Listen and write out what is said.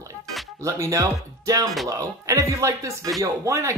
Let me know down below. And if you like this video, why not